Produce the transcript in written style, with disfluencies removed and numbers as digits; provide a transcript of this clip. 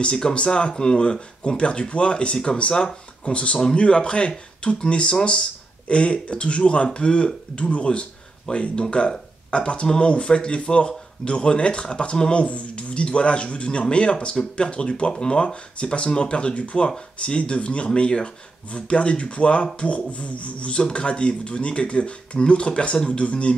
Et c'est comme ça qu'on perd du poids et c'est comme ça qu'on se sent mieux après. Toute naissance est toujours un peu douloureuse. Voyez, donc à partir du moment où vous faites l'effort de renaître, à partir du moment où vous vous dites voilà, je veux devenir meilleur, parce que perdre du poids pour moi, c'est pas seulement perdre du poids, c'est devenir meilleur. Vous perdez du poids pour vous vous upgrader, vous devenez une autre personne, vous devenez